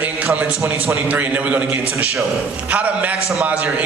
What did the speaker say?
Income in 2023, and then we're going to get into the show. How to maximize your